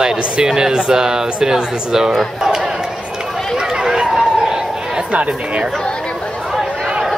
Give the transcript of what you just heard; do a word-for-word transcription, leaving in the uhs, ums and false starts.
As soon as uh, as soon as this is over. That's not in the air.